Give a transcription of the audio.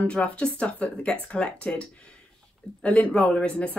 Dandruff, just stuff that gets collected. A lint roller is an